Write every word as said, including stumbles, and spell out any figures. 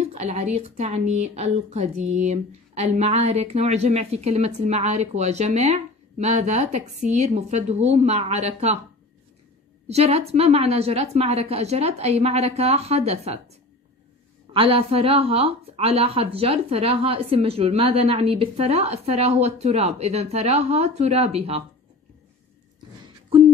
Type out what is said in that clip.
العريق تعني القديم. المعارك نوع جمع في كلمة المعارك وجمع ماذا؟ تكسير، مفرده معركة. جرت، ما معنى جرت؟ معركة جرت أي معركة حدثت. على ثراها، على حرف جر، ثراها اسم مجرور. ماذا نعني بالثرى؟ الثرى هو التراب، إذا ثراها ترابها. كنا.